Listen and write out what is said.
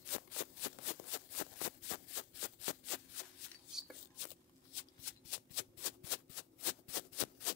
(no speech)